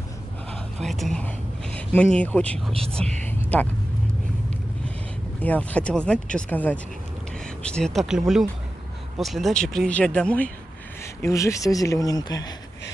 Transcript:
Поэтому мне их очень хочется. Так, я хотела, знаете, что сказать? Что я так люблю после дачи приезжать домой, и уже все зелененькое.